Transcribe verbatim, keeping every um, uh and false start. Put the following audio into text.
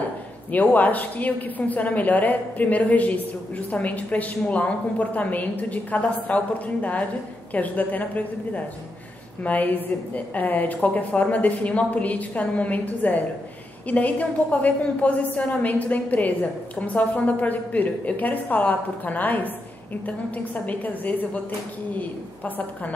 E eu acho que o que funciona melhor é primeiro registro, justamente para estimular um comportamento de cadastrar a oportunidade, que ajuda até na previsibilidade, né? Mas, é, de qualquer forma, definir uma política no momento zero. E daí tem um pouco a ver com o posicionamento da empresa. Como eu estava falando da Project Builder, eu quero escalar por canais, então tem que saber que às vezes eu vou ter que passar por canais.